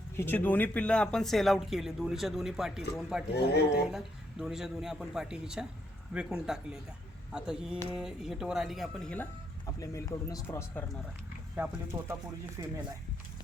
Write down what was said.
हिची दोन्ही पिल्लं आपण सेल आउट केली. दोन्हीच्या दोन्ही पाटी, दोन पाटी झाल्या होत्या हिला, दोन्हीच्या दोन्ही आपण पाटी हिच्या विकून टाकलेल्या. आता ही हिटवर आली की आपण हिला आपल्या मेलकडूनच क्रॉस करणार आहे. ही आपली तोतापुरीची फिमेल आहे.